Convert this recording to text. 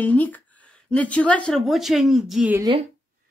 Началась рабочая неделя.